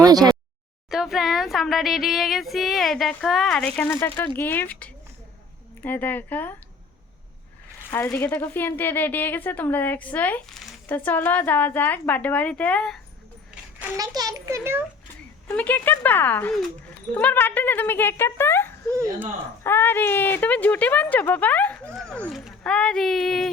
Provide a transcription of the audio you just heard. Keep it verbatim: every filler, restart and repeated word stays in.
তো ফ্রেন্ডস, আমরা রেডি হয়ে গেছি। এই দেখো, আর এখানে দেখো গিফট, এই দেখো। আর এদিকে দেখো ফিয়ান্তি রেডি হয়ে গেছে, তোমরা দেখছোই। তো চলো যাওয়া যাক বার্থডে বাড়িতে। আমরা কেক কাটবো। তুমি কেক কাটবা? তোমার বার্থডে না, তুমি কেক কাটতা? আরে তুমি ঝুটি বানছো বাবা, আরে।